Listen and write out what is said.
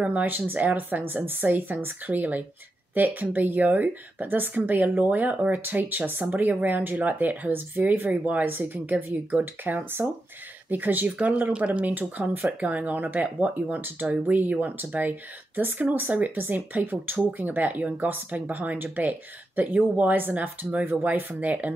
Emotions out of things and see things clearly. That can be you, but this can be a lawyer or a teacher, somebody around you like that who is very, very wise, who can give you good counsel, because you've got a little bit of mental conflict going on about what you want to do, where you want to be. This can also represent people talking about you and gossiping behind your back, but you're wise enough to move away from that and